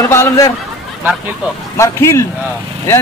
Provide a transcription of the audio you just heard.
Ano pangalan, sir? Mark Hill po. Mark Hill. Ayan.